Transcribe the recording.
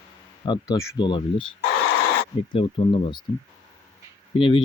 Hatta şu da olabilir. Ekle butonuna bastım. Yine video.